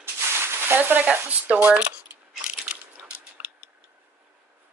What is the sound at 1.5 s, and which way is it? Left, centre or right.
Speech, right.